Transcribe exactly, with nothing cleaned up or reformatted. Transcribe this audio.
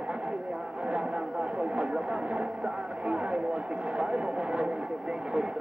Inihahanda ng kasong paglabag sa R A nine one six five o Comprehensive Dangerous.